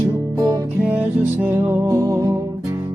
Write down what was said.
축복해 주세요.